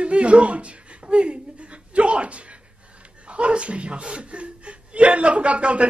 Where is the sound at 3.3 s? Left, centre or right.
Right.